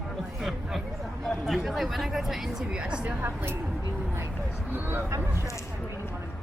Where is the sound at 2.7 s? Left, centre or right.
Right.